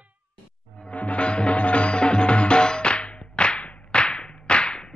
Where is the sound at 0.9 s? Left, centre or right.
Left.